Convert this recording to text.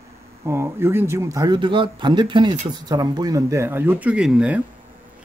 여긴 지금 다이오드가 반대편에 있어서 잘 안 보이는데, 아, 요쪽에 있네.